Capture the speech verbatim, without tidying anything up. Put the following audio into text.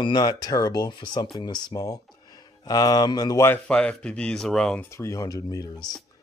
Not terrible for something this small. Um, and the Wi-Fi F P V is around three hundred meters.